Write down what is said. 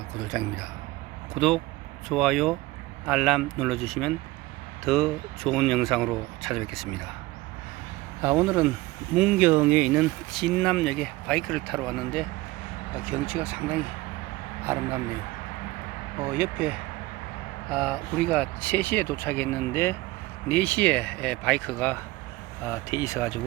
고돌장입니다. 구독, 좋아요, 알람 눌러주시면 더 좋은 영상으로 찾아뵙겠습니다. 오늘은 문경에 있는 진남역에 바이크를 타러 왔는데 경치가 상당히 아름답네요. 옆에 우리가 3시에 도착했는데 4시에 바이크가 돼 있어 가지고.